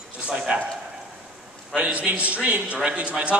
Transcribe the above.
Just like that. Right? It's being streamed directly to my television.